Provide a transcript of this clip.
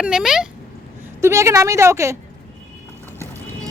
নেমে তুমি একে নামিয়ে দাও ওকে।